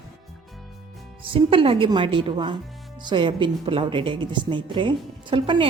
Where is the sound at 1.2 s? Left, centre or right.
Centre.